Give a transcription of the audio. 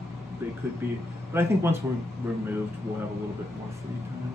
They could be. But I think once we're moved, we'll have a little bit more free time.